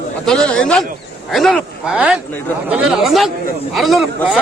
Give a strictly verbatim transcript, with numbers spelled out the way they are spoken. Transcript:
పద్నాలుగు వేల ఐదు వందలు, ఐదు వందల రూపాయలు, పద్నాలుగు వేల ఆరు వందలు, ఆరు వందల రూపాయలు.